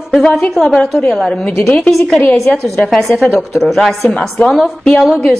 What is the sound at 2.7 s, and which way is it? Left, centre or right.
Speech, centre.